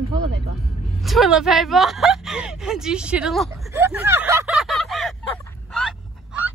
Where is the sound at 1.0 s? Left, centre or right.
Centre.